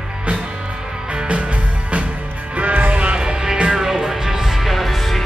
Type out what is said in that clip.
Girl, I don't care, oh, I just gotta see.